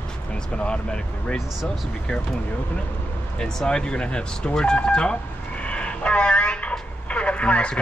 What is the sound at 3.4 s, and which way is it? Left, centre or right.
Speech, centre.